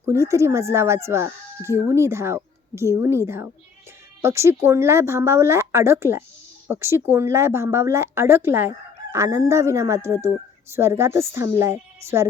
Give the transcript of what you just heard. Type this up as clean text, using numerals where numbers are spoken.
कुणीतरी मजला वाचवा, घेऊनी धाव, घेऊनी धाव. पक्षी कोंडलाय, भांबावलाय, अडकलाय. पक्षी कोंडलाय, भांबावलाय, अडकलाय. आनंदाविना मात्र तो स्वर्गातच थांबलाय. स्वर्ग.